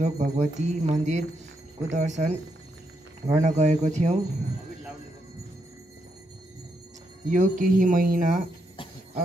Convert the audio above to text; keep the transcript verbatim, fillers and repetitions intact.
भगवती मन्दिरको दर्शन गर्न गएको थियौँ। यो केही महिना।